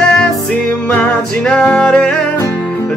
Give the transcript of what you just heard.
Immaginare.